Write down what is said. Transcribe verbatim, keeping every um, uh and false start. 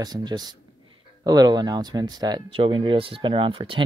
And just a little announcements that Jovian Videos has been around for ten.